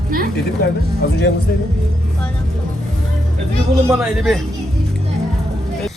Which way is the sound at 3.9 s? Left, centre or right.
Centre.